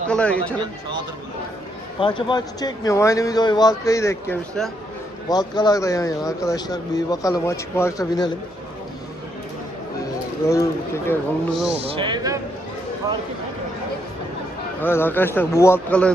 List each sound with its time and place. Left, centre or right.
0.1 s speech: centre
2.0 s a man's voice: centre
10.5 s a man's voice: centre
11.8 s speech: centre
14.8 s a man's voice: centre